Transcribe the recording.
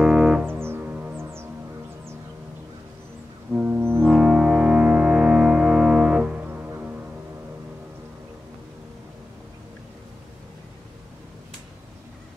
(no speech)